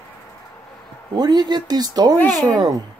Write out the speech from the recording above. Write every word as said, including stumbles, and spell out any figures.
Where do you get these stories Then from?